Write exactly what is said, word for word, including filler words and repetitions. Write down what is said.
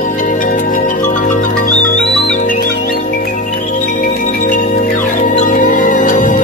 (no speech)